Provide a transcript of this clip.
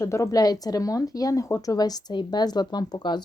Доробляється ремонт, я не хочу весь цей безлад вам показувати.